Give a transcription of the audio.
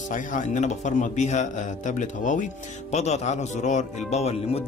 الصحيحة ان أنا بفرمط بيها تابلت هواوي. بضغط على زرار ال power لمدة.